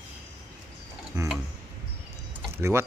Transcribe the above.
หรือว่า